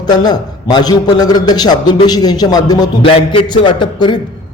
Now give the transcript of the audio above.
भक्तांना माजी उपनगराध्यक्ष अब्दुल बेशिक यांच्या माध्यमातून ब्लँकेटचे वाटप करीत.